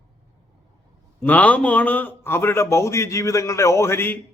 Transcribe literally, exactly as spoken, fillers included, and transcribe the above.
നാമാണ് അവരുടെ ഭൗതിക ജീവിതങ്ങളുടെ ഓഹരി.